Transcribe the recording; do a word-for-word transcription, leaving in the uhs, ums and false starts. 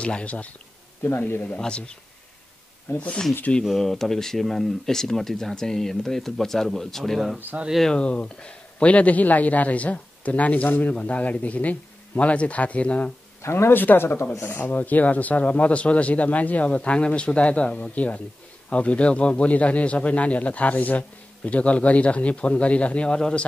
लाग्यो सर। त्यो नानी लिएर जानु? हजुर। अनि कति निष्ठुरी भयो तपाईँको श्रीमान ए श्रीमती जहाँ चाहिँ हेर्नु त यत्रो बच्चाहरू छोडेर। सर यो पहिलादेखि लागिरहेको रहेछ, त्यो नानी जन्मिनुभन्दा अगाडिदेखि नै। मलाई चाहिँ थाहा थिएन। थाङ्नामै सुताएको छ त तपाईँ त? अब के गर्नु सर, म त सोझा सिधा मान्छे, अब थाङ्नामै सुताए त अब के गर्ने। अब भिडियो बोलिराख्ने सबै नानीहरूलाई थाहा रहेछ, भिडियो कल गरिराख्ने, फोन गरिराख्ने, अरू अरू।